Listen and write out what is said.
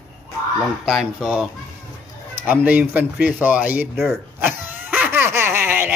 Long time, so I'm the infantry, so I eat dirt.